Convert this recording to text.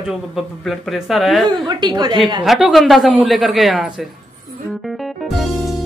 जो blood pressure है वो ठीक हो जाएगा। हटो गंदा सा मुंह लेकर के यहाँ से।